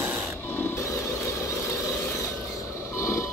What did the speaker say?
(no speech)